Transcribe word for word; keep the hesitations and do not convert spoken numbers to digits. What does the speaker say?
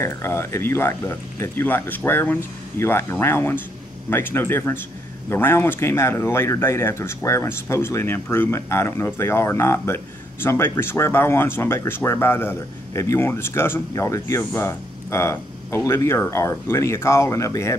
Uh, if you like the if you like the square ones, you like the round ones, makes no difference. The round ones came out at a later date after the square ones, supposedly an improvement. I don't know if they are or not, but some bakeries swear by one, some bakeries swear by the other. If you want to discuss them, y'all just give uh, uh, Olivia or, or Lenny a call, and they'll be happy.